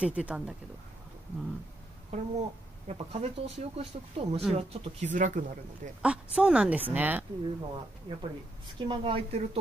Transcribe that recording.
出てたんだけど、うん。これもやっぱ風通しよくしとくと虫はちょっと来づらくなるので。あ、そうなんですね。っていうのはやっぱり隙間が空いてると。